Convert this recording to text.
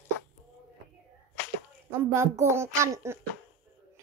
Membagongkan.